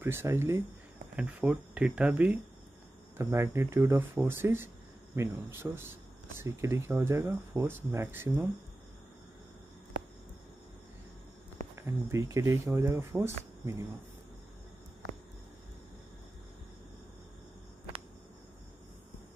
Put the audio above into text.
Precisely, and for theta B the magnitude of force is minimum. So C के लिए क्या हो जाएगा, force maximum, and B के लिए क्या हो जाएगा, फोर्स मिनिमम।